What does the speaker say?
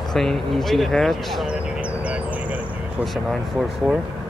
Clean EG hatch, Porsche 944.